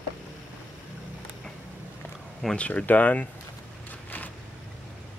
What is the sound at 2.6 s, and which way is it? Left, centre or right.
Speech, centre.